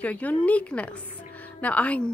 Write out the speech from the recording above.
Your uniqueness. Now, I